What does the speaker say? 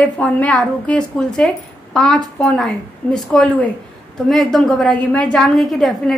Phone में आरू के school से 5 फ़ोन आए, मिस कॉल हुए, तो मैं एकदम घबरा गई। मैं जान गई कि डेफिनेटली।